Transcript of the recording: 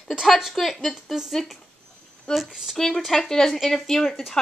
The touch screen, the screen protector doesn't interfere with the